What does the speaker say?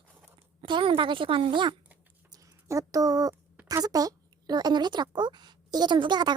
대량 른박을 들고 왔는데요. 이것도 5배로 애누를 해드렸고 이게 좀 무게가